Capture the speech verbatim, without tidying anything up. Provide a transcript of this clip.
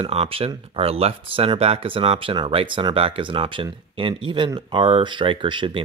An option. Our left center back is an option. Our right center back is an option. And even our striker should be